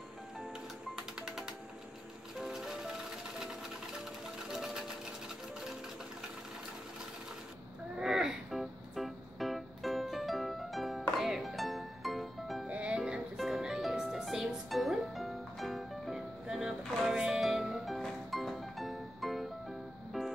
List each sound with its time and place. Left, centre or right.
0.9 s music: centre
4.0 s music: centre
8.0 s music: centre
12.6 s music: right
13.4 s music: centre